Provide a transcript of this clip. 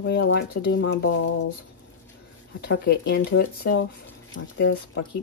The way I like to do my balls, I tuck it into itself like this. I keep